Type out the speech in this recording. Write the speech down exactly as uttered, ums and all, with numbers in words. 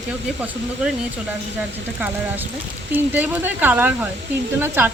কেউ গিয়ে পছন্দ করে নিয়ে চলে আসবে, যার যেটা কালার আসবে। তিনটেই বোধ হয় কালার হয়, তিনটে না চার।